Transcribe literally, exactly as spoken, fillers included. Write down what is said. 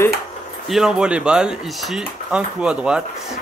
Et il envoie les balles ici, un coup à droite.